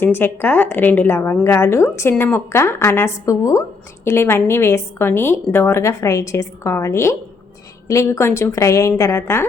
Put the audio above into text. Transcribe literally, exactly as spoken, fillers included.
చెక్క, రెండు లవంగాలు, చిన్న ముక్క అనాస పువ్వు, ఇలా ఇవన్నీ వేసుకొని దోరగా ఫ్రై చేసుకోవాలి. ఇలా ఇవి కొంచెం ఫ్రై అయిన తర్వాత.